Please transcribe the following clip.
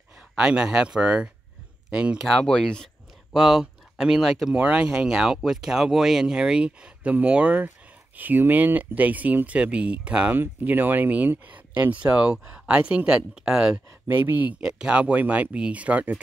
I'm a heifer. And Cowboy's, well, I mean, like, the more I hang out with Cowboy and Harry, the more human they seem to become. You know what I mean? And so I think that maybe Cowboy might be starting to